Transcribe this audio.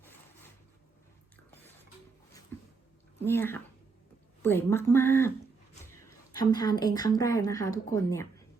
เนี่ยค่ะ เปื่อยมากๆ ทำทานเองครั้งแรกนะคะทุกคนเนี่ย